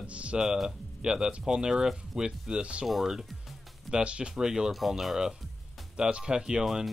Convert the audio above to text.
That's Polnareff with the sword. That's just regular Polnareff. That's Kakyoin.